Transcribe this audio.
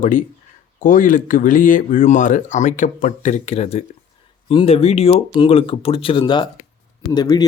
கோயிலுக்கு வெளியே விழுமாறு அமைக்கப்பட்டிருக்கிறது. இந்த வீடியோ உங்களுக்கு பிடிச்சிருந்தா இந்த வீடியோ.